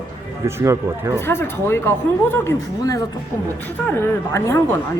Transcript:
이게 중요할 것 같아요. 사실 저희가 홍보적인 부분에서 조금 뭐 투자를 많이 한 건 아니에요.